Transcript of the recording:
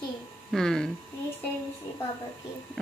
की। श्री बाबा की।